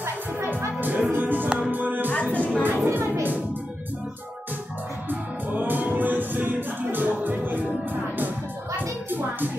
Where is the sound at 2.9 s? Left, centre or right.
Right.